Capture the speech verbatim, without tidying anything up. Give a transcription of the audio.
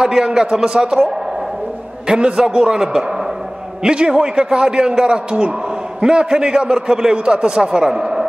ከከሃዲያን ጋር ተመሳጥሮ ከነዛ ጎራ ነበር። ልጄ ሆይ ከከሃዲያን ጋር አትሁን፣ ና ከኔ ጋር መርከብ ላይ ውጣ ተሳፈር አሉት።